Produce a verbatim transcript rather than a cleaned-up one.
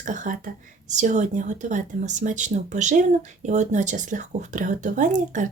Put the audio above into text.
Хата. Сьогодні готуватиму смачну, поживну і водночас легку в приготуванні.